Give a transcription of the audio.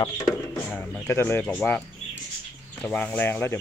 มันก็จะเลยบอกว่า จะวางแรงแล้วเดี๋ยว